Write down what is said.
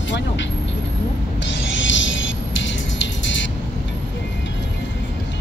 Понял?